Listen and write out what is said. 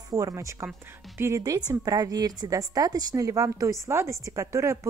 формочкам. Перед этим проверьте, достаточно ли вам той сладости, которая